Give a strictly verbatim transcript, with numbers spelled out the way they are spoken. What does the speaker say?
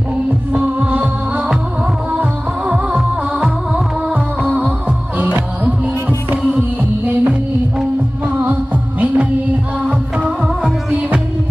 الأمة إلهي سلم الأمة من الآفات.